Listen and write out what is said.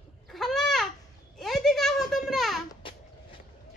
খালা, এইদিকে আহো তোমরা।